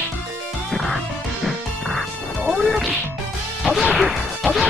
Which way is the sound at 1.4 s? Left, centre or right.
Centre.